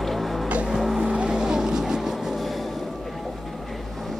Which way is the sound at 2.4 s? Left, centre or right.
Centre.